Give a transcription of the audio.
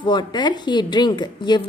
Water he drink.